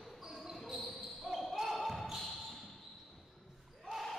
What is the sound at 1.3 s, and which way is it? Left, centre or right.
Basketball bounce, centre.